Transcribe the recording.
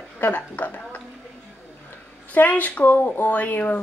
Go back, go back. Stay in school or you will.